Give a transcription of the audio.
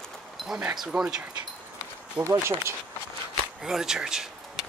Come on, Max, we're going to church. We're going to church. We're going to church.